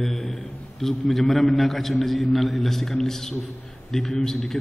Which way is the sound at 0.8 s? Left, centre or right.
Centre.